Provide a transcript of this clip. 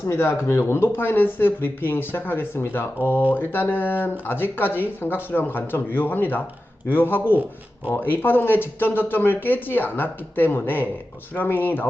반갑습니다. 금요일 온도파이낸스 브리핑 시작하겠습니다. 일단은 아직까지 삼각수렴 관점 유효합니다. 유효하고 A파동의 직전 저점을 깨지 않았기 때문에 수렴이 나올